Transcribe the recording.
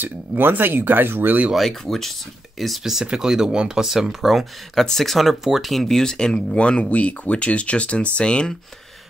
Ones that you guys really like, which is specifically the OnePlus 7 Pro, got 614 views in 1 week, which is just insane.